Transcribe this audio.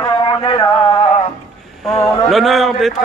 On est là. L'honneur d'être.